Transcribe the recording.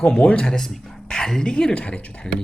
그거 뭘 잘했습니까? 달리기를 잘했죠. 달리기.